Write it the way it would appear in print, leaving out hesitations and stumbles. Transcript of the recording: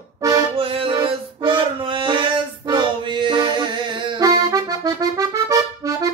Tú vuelves por nuestro bien.